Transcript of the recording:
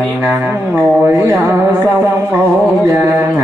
Ngắn ngồi sông Giang.